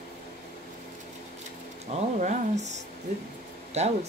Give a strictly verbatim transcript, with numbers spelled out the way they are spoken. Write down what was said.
All right. That was.